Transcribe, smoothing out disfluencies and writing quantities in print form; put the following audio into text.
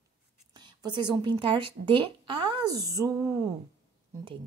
Vocês vão pintar de azul, entendeu?